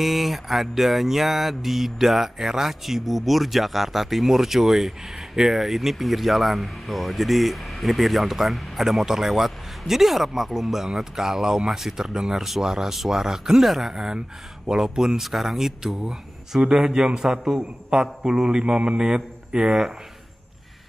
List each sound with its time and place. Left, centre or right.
0.0 s music: centre
11.0 s speech: centre
17.6 s speech: right